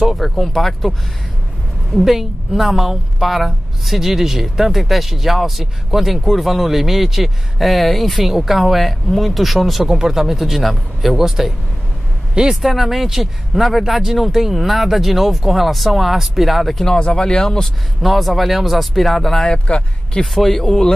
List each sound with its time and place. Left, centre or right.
0.2 s a woman's voice: centre
2.0 s a woman's voice: centre
9.8 s speech: centre
10.4 s a woman's voice: centre
12.6 s a woman's voice: centre
16.7 s a man's voice: centre
18.0 s a woman's voice: centre
19.4 s speech: left
20.3 s a woman's voice: centre